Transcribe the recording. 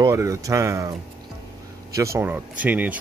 At a time, just on a 10-inch.